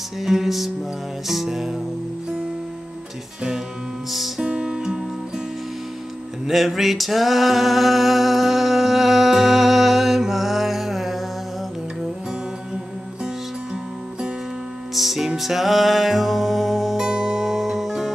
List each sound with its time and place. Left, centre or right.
0.2 s music: centre
4.4 s music: centre
6.4 s music: centre
15.0 s music: centre